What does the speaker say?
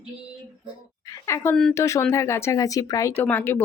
এখন তো সন্ধ্যার কাছাকাছি প্রায়, তো মাকে।